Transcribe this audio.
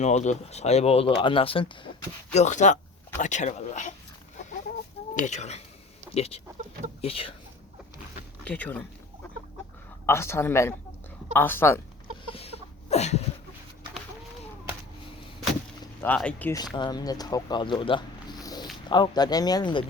Oldu, sahibi oldu anlasın. Yoksa kaçar vallahi. Geç oğlum. Geç. Geç. Geç oğlum. Aslanım benim. Aslan. Daha 2-3 tane tavuk kaldı orada. Tavuk da demeyelim de.